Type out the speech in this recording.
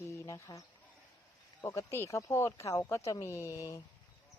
นะคะ ปกติข้าวโพดเขาก็จะมี